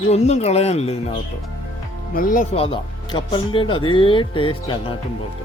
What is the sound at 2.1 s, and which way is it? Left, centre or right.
Speech, left.